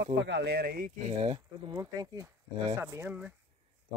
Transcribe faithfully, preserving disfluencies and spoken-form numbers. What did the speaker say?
Pra galera aí que é. Todo mundo tem que estar é. sabendo, né?